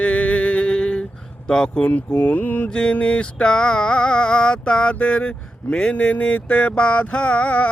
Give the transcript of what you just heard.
তখন কোন জিনিসটা তাদের মেনে নিতে বাধা?